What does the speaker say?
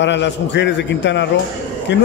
Para las mujeres de Quintana Roo, que no